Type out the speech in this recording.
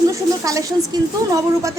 সুন্দর সুন্দর কালেকশনস কিন্তু নবরূপাতে।